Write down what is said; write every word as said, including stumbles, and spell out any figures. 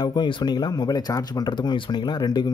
Use பண்ணிக்கலாம், மொபைலை charge பண்ணுறதுக்கும் யூஸ் பண்ணிக்கலாம், ரெண்டுக்கும்.